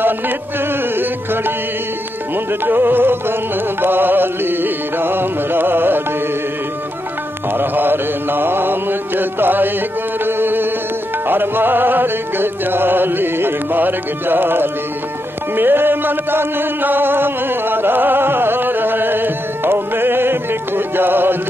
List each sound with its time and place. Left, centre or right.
0.9 s music: right
7.5 s music: right
10.2 s a sound: right
11.2 s music: right